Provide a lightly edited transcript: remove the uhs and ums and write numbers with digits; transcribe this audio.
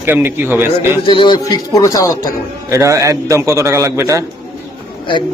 কেমনি কি হবে আজকে? এটা নিতে চাইলে ভাই ফিক্স পড়বে 4000 টাকা ভাই। এটা একদম কত টাকা লাগবে এটা?